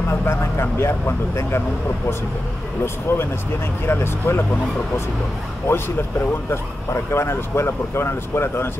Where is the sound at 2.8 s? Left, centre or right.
Left.